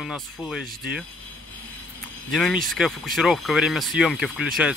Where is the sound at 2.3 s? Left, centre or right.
Centre.